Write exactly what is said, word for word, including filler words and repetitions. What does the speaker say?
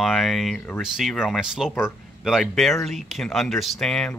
My receiver, on my sloper, that I barely can understand.